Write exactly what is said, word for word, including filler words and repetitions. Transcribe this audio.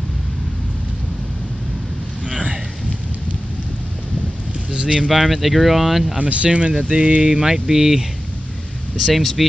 This is the environment they grew on. I'm assuming that they might be the same species.